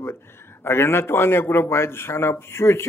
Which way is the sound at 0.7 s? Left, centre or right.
Left.